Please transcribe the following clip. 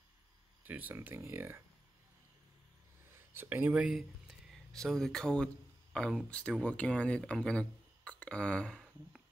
Do something here. So anyway, so the code, I'm still working on it. I'm gonna